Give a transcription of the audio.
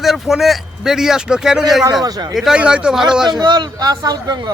ফোনে বেরিয়ে আসলো, কেন জানি না। এটাই হয়তো ভালোবাসা। বেঙ্গল আর সাউথ বেঙ্গল।